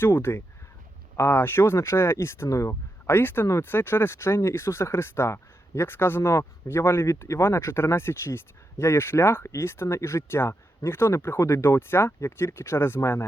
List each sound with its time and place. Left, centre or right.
0.0 s speech: left